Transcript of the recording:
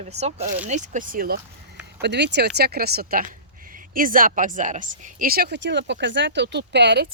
Високо, низько сіло. Подивіться, оця красота. І запах зараз. І ще хотіла показати отут перець.